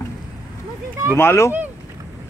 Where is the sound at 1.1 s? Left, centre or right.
Left.